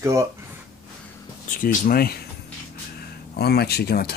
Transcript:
Got, excuse me, I'm actually going to